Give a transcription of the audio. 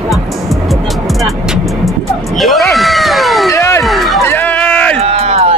Yun! Yan! Yan!